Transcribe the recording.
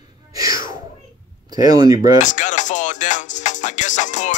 Telling you, bruh. It's gotta fall down. I guess I pour.